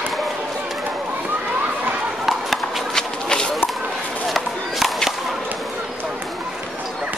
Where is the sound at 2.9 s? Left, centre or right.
Centre.